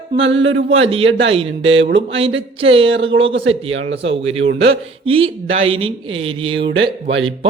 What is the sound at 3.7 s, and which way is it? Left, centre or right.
Speech, right.